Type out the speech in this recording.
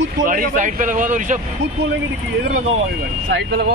गाड़ी साइड पे लगवा दो ऋषभ, खुद खोलेंगे डिक्की, इधर लगाओ आगे गाड़ी साइड पे लगवाओ।